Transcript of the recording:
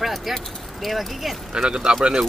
અત્યારે 2 વાગી ગયા. એના કરતા આપણે.